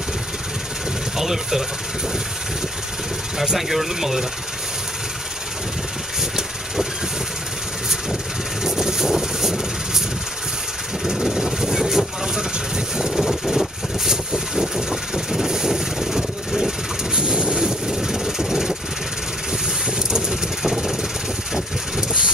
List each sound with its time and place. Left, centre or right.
1.1 s speech: centre
3.5 s speech: centre
8.6 s vehicle: centre
11.1 s vehicle: centre
17.1 s vehicle: right
17.8 s vehicle: centre
20.1 s vehicle: centre